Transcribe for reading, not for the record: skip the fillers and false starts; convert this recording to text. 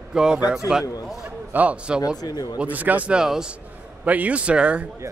go over it. But oh, so we'll discuss those. But you, sir,